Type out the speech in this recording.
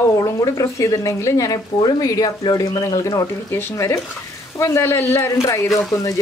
ഓളും കൂടി പ്രസ് ചെയ്തിട്ടുണ്ടെങ്കിൽ ഞാൻ എപ്പോഴും വീഡിയോ അപ്ലോഡ് ചെയ്യുമ്പോൾ നിങ്ങൾക്ക് നോട്ടിഫിക്കേഷൻ വരും. അപ്പോൾ എന്തായാലും എല്ലാവരും ട്രൈ ചെയ്ത് നോക്കുമെന്ന്.